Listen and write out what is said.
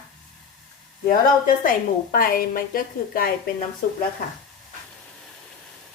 เดี๋ยวเราจะใส่หมูไปมันก็คือกลายเป็นน้ำซุปแล้วค่ะ